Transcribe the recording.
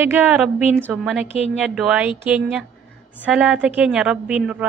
Egaa Rabbiin sommana keenya, du'aayii keenya, salaata keenya Rabbiin nurraa.